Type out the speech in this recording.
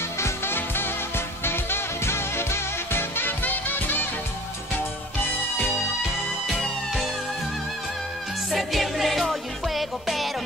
Septiembre. Soy un fuego, pero